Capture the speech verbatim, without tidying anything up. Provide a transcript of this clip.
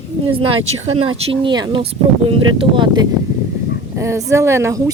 Не знаю, чи хана, чи ні, але спробуємо врятувати е, зелена.